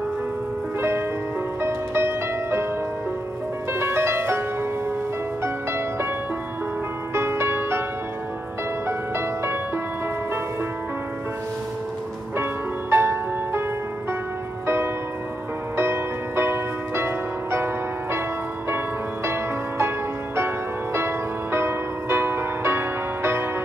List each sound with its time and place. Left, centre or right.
0.7 s music: right
3.7 s music: right
5.4 s music: right
7.2 s music: right
8.8 s music: right
12.9 s music: right
15.7 s music: right
19.2 s music: right